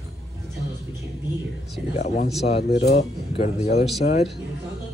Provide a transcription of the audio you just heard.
So you got one side lit up, go to the other side.